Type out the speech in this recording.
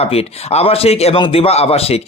আবাসিক এবং দিবা আবাসিক।